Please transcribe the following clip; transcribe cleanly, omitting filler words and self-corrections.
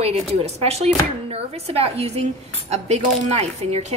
Way to do it, especially if you're nervous about using a big old knife in your kitchen.